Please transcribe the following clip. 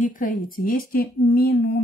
Crăiță. Este minunat.